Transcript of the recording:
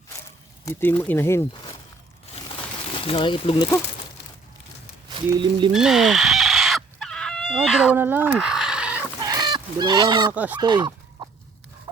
Dito yung inahin. Laki itlog nito. Lilimlim na eh. Ah, dalawa na lang. Dalawa lang mga kastoy.